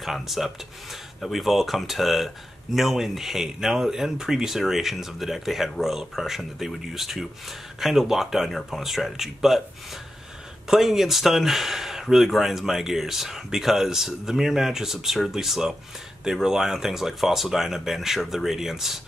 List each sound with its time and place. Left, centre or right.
0.0 s speech: centre
10.7 s speech: centre